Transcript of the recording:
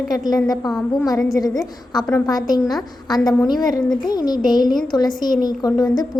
கட்டில் இருந்த பாம்பும் மறைஞ்சிருது. அப்புறம் பார்த்தீங்கன்னா அந்த முனிவர் இருந்துட்டு இனி டெய்லியும் துளசியை நீ கொண்டு வந்து.